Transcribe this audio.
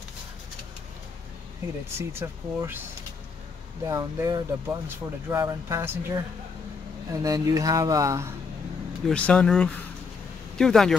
Heated seats, of course. Down there, the buttons for the driver and passenger. And then you have your sunroof. You've done your